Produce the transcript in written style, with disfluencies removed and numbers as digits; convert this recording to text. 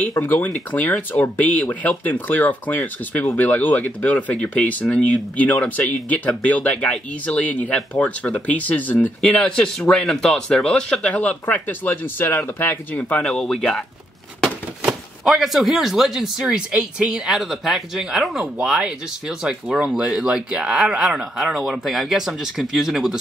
from going to clearance, or B, it would help them clear off clearance because people would be like, oh, I get to build a figure piece, and then you know what I'm saying, you'd get to build that guy easily, and you'd have parts for the pieces, and, you know, it's just random thoughts there. But let's shut the hell up, crack this Legends set out of the packaging, and find out what we got. Alright guys, so here's Legends Series 18 out of the packaging. I don't know why, it just feels like we're on, like, I don't know. I don't know what I'm thinking. I guess I'm just confusing it with the